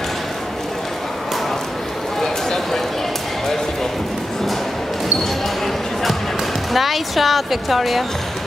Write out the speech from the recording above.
Nice shot, Victoria.